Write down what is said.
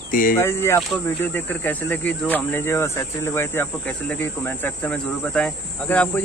है। गाइस ये आपको वीडियो देखकर कैसे लगी, जो हमने जो एक्सेसरी लगवाई थी आपको कैसे लगी, कमेंट सेक्शन में जरूर बताएं। अगर आपको।